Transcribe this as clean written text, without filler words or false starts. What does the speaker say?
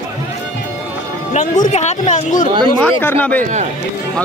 लंगूर के हाथ में अंगूर। मत करना बे।